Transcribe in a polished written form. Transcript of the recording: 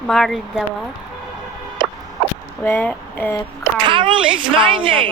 Barley de var. Ve Carl. Carl is my name.